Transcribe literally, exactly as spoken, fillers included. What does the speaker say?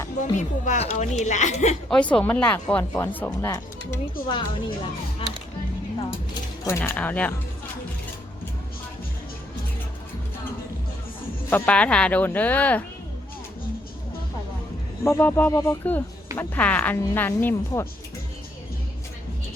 บ่มีผู้บ่าวเอานี่แหละ โอ้ยส่งมันหลากก่อนปอนส่งหลาก บ่มีผู้บ่าวเอานี่ละอ่ะต่อ คนน่ะเอาแล้วป๊าป๊าทาโดนเด้อบ่บ่บ่บ่บ่คือ มันผ่าอันนั้นนิ่มโพด